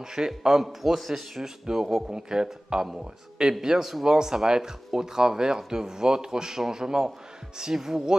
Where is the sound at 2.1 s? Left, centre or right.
Right.